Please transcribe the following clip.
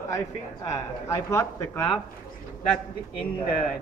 I think I plot the graph that in the